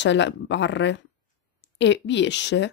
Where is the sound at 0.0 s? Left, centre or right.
Left.